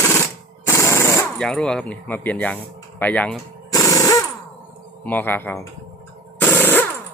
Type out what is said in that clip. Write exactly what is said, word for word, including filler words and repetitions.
ยางก็ยางรั่วครับนี่มาเปลี่ยนยางครับไปยางครับ มอคาขาว